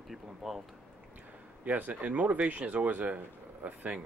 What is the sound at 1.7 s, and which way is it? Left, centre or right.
Speech, right.